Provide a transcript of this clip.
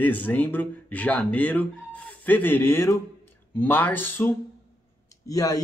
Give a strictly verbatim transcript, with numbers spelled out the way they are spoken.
Dezembro, janeiro, fevereiro, março e aí.